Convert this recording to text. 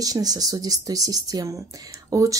Сердечно-сосудистую систему.